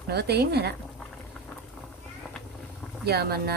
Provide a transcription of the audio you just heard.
Nửa tiếng rồi đó. Giờ mình.